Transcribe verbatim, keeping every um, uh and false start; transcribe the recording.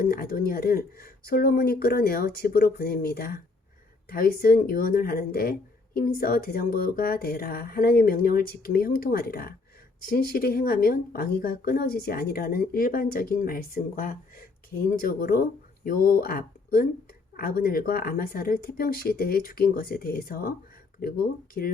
아도니야를 솔로몬이 끌어내어 집으로 보냅니다. 다윗은 유언을 하는데 힘써 대장부가 되라. 하나님의 명령을 지키며 형통하리라. 진실이 행하면 왕위가 끊어지지 아니라는 일반적인 말씀과 개인적으로 요압은 아브넬과 아마사를 태평시대에 죽인 것에 대해서, 그리고